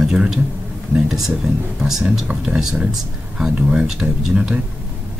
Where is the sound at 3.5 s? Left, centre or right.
Right.